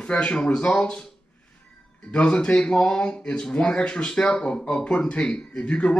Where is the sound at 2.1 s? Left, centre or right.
Left.